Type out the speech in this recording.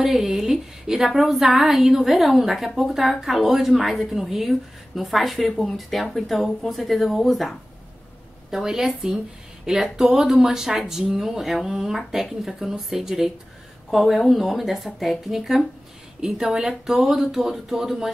Ele e dá pra usar aí no verão. Daqui a pouco tá calor demais aqui no Rio, não faz frio por muito tempo, então eu com certeza vou usar. Então ele é assim, ele é todo manchadinho, é uma técnica que eu não sei direito qual é o nome dessa técnica. Então ele é todo, todo, todo